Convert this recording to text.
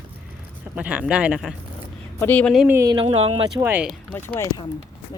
ทักมาถามได้นะคะ พอดีวันนี้มีน้องๆมาช่วยทำมา